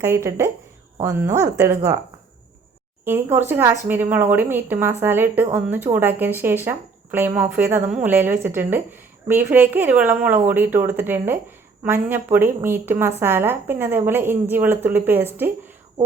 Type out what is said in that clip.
ഇട്ടിട്ട് ഒന്ന് വറുത്തെടുക്കുക. ഇനി കുറച്ച് കാശ്മീരി മുളക് പൊടി, മീറ്റ് മസാല ഇട്ട് ഒന്ന് ചൂടാക്കിയതിന് ശേഷം ഫ്ലെയിം ഓഫ് ചെയ്ത് അത് മൂലയിൽ വെച്ചിട്ടുണ്ട്. ബീഫിലേക്ക് എരിവുള്ള മുളക് പൊടി ഇട്ട് കൊടുത്തിട്ടുണ്ട്. മഞ്ഞൾപ്പൊടി, മീറ്റ് മസാല, പിന്നെ അതേപോലെ ഇഞ്ചി വെളുത്തുള്ളി പേസ്റ്റ്,